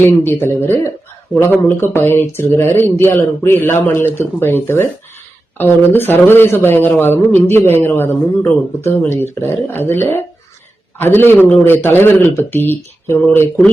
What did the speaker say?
இந்திய தலைவர், உலகம் முழுக்க பயணிச்சிருக்கிறாரு. இந்தியாவில் இருக்கக்கூடிய எல்லா மாநிலத்துக்கும் பயணித்தவர். அவர் வந்து சர்வதேச பயங்கரவாதமும் இந்திய பயங்கரவாதமும்ன்ற ஒரு புத்தகம் எழுதியிருக்கிறாரு. அதுல இவங்களுடைய தலைவர்கள் பத்தி, இவங்களுடைய கொள்கை.